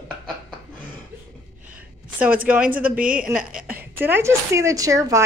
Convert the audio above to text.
So it's going to the B, and did I just see the chair